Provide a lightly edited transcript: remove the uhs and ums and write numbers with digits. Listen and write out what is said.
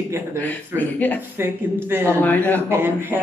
Together through thick and thin. Oh, I know. And